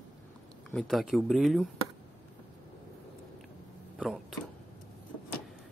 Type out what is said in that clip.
Aumentar aqui o brilho. Pronto.